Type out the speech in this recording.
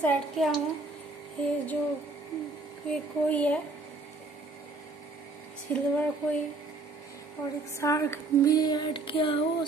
Add किया हूँ। ये जो ये कोई है सिल्वर कोई, और एक शार्क भी ऐड किया हूँ।